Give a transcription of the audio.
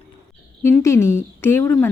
ఇంటిని దేవుడి.